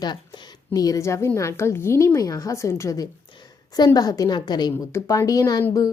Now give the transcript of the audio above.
நீரஜாவின் நாட்கள் இனிமையாக சென்றது. செண்பகத்தின் அக்கறை, முத்துப்பாண்டியின் அன்பு,